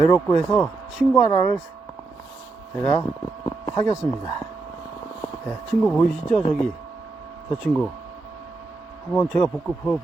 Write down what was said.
외롭고 해서 친구 하나를 제가 사귀었습니다. 네, 친구 보이시죠? 저기 저 친구 한번 제가.